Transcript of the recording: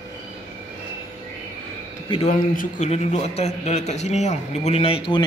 Tapi diorang suka dia duduk atas dekat sini yang dia boleh naik turun.